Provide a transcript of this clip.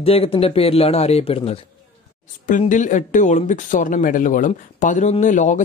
ഇദ്ദേഹത്തിന്റെ പേരിലാണ് അറിയപ്പെടുന്നത്. സ്പ്രിന്റിൽ 8 ഒളിമ്പിക് സ്വർണ്ണ മെഡലുകളും 11 ലോക